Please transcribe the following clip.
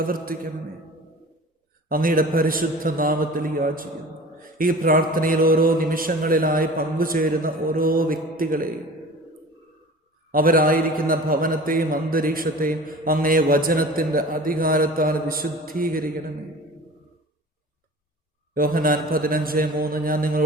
പ്രവർത്തിക്കണമേ. അങ്ങയുടെ പരിശുദ്ധ നാമത്തിൽ യാചിക്കുന്നു. ഈ പ്രാർത്ഥനയിൽ ഓരോ നിമിഷങ്ങളിലായി പങ്കുചേരുന്ന ഓരോ വ്യക്തികളെയും അവരായിരിക്കുന്ന ഭവനത്തെയും അന്തരീക്ഷത്തെയും അങ്ങേ വചനത്തിന്റെ അധികാരത്താൽ വിശുദ്ധീകരിക്കണമേ. യോഹന്നാൻ 15:3, ഞാൻ നിങ്ങളോട്